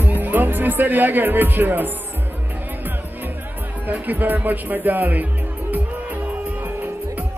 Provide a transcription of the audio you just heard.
Mums, we said it again, Richie Ross. Thank you very much, my darling.